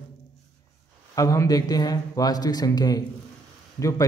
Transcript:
अब हम देखते हैं वास्तविक संख्याएं जो।